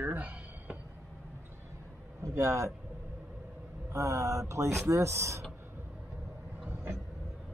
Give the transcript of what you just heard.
I got place this.